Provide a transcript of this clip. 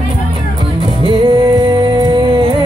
Yeah.